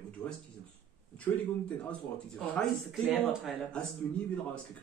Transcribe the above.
Und du hast diese, Entschuldigung, den Ausdruck, diese scheiß Diese Kleberteile. Hast du nie wieder rausgekriegt.